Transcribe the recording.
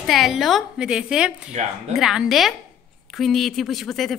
Coltello, vedete? Grande. Grande, quindi tipo ci potete